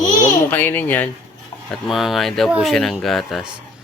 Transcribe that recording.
Huwag mo kainin yan. At mangangain daw po siya ng gatas.